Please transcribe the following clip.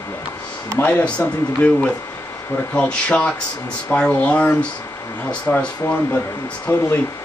It might have something to do with what are called shocks and spiral arms and how stars form, but it's totally